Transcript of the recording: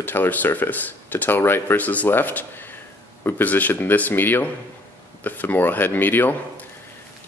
Patellar surface. To tell right versus left, we position this medial, the femoral head medial.